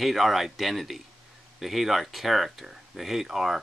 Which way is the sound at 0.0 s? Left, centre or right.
Centre.